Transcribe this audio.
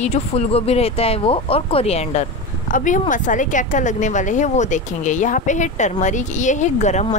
ये जो फूल गोभी रहता है वो, और कोरिएंडर। अभी हम मसाले क्या क्या लगने वाले हैं वो देखेंगे। यहाँ पे है टर्मरिक, ये है गरम।